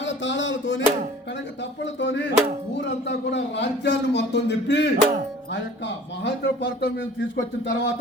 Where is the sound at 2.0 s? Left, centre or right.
Left.